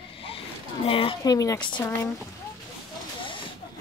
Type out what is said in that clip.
Nah, maybe next time.